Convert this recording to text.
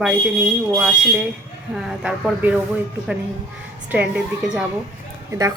বাড়িতে নেই, ও আসলে তারপর বেরোবো, একটুখানি স্ট্যান্ডের দিকে যাব। দেখো।